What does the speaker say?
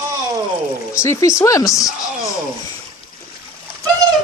Oh. See if he swims. Oh.